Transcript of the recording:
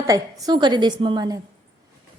બતાય, શું કરી દઈશ મમ્માને?